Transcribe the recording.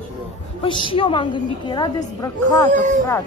Păi și eu m-am gândit că era dezbrăcată, frate.